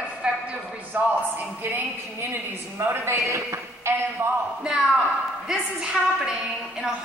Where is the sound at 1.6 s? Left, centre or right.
Right.